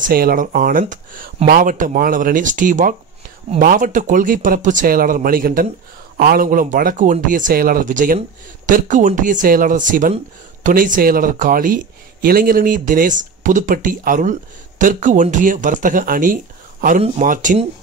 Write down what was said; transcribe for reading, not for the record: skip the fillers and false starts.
செயலாளர் ஆனந்த், மாவட்ட மாணவரணி ஸ்ரீவாக், மாவட்ட கொள்கை பரப்பு செயலாளர் மணிகண்டன், ஆலங்குளம் வடக்கு ஒன்றிய செயலாளர் விஜயன், தெற்கு ஒன்றிய செயலாளர் சிவன், துணை செயலாளர் காளி, இளைஞரணி தினேஷ், புதுப்பட்டி அருள், தெற்கு ஒன்றிய வர்த்தக அணி அருண் மார்டின்.